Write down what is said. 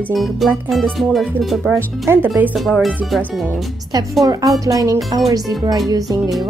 Using black and a smaller filbert brush and the base of our zebra's mane. Step 4. Outlining our zebra using a